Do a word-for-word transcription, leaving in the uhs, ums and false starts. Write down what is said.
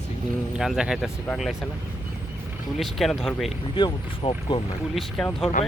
হুম, গাঞ্জা খাইতেছি, পাগলাইছে না? পুলিশ কেন ধরবে? ভিডিও মতো সব কম নাই। পুলিশ কেন ধরবে?